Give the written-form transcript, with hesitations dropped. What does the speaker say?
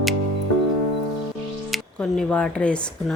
కొన్ని వాటర్ వేసుకున్నాను.